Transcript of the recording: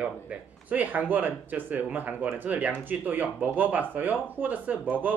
对，所以韩国人就是我们韩国人就是两句都用，먹어봤어요，或者是먹어。